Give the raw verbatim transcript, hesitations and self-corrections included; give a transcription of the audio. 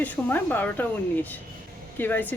সময় বারোটা উনিশ। কেওয়াইসি।